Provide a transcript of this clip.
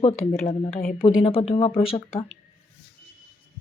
कोथिंबीर लागणार आहे. पुदिना पण तुम्ही वापरू शकता.